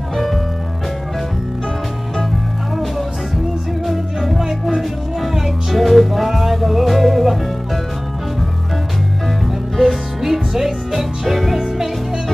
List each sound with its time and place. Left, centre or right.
0.1 s music: centre
3.8 s music: centre
4.5 s music: centre
5.3 s music: centre
9.8 s music: centre